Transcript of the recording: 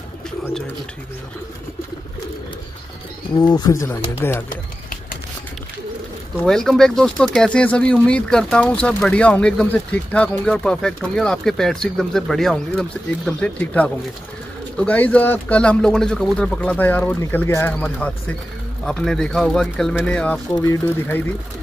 आ जाए तो ठीक है यार। वो फिर चला गया, गया गया। तो welcome back दोस्तों, कैसे हैं सभी? उम्मीद करता हूँ सब बढ़िया होंगे, एकदम से ठीक ठाक होंगे और परफेक्ट होंगे, और आपके पेट्स एकदम से बढ़िया होंगे, एकदम से ठीक ठाक होंगे। तो गाइज कल हम लोगों ने जो कबूतर पकड़ा था यार, वो निकल गया है हमारे हाथ से। आपने देखा होगा कि कल मैंने आपको वीडियो दिखाई थी।